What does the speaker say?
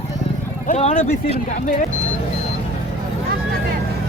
অনেক বেশি।